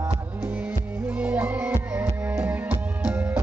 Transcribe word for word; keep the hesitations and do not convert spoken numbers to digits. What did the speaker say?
เลี้ยงเอง